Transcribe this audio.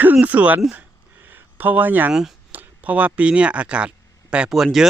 ครึ่งสวน เพราะว่าหยัง เพราะว่าปีเนี้ยอากาศแปรปรวนเยอะ